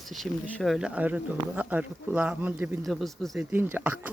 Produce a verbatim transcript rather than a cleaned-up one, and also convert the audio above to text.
Şimdi şöyle arı dolu, arı kulağımın dibinde vız vız edince aklım.